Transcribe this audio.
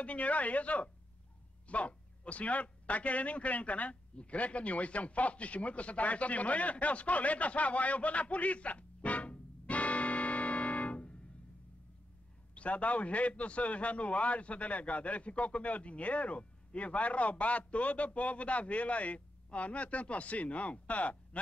Dinheiro é isso? Bom, o senhor tá querendo encrenca, né? Encrenca nenhuma, isso é um falso testemunho que você tá Testemunho é os coletes da sua avó, eu vou na polícia! Precisa dar um jeito no seu Januário, seu delegado. Ele ficou com o meu dinheiro e vai roubar todo o povo da vila aí. Ah, não é tanto assim, não. Ah, não.